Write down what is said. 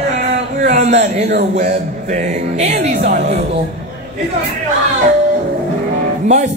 We're on that interweb thing. Andy's on Google. My.